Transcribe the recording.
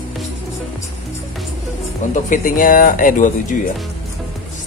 Untuk fittingnya E27 ya.